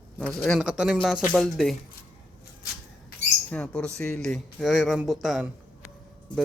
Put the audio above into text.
Ayan, nakatanim lang sa balde. Ayan, puro sili. Rambutan.